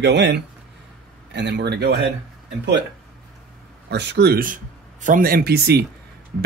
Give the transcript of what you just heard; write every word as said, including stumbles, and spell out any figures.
Go in, and then we're gonna go ahead and put our screws from the M P C.